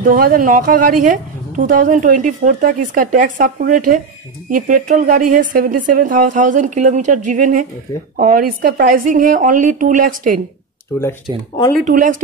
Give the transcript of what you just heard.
2009 का गाड़ी है, 2024 तक इसका tax up to date है। ये पेट्रोल गाड़ी है, 77,000 किलोमीटर ड्रिवन है। और इसका प्राइसिंग है only 2,10,000। 2,10,000। Only 2 lakhs.